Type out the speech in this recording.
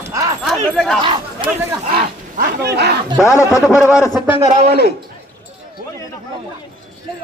దాని తదుపరి వారు సిద్ధంగా రావాలి.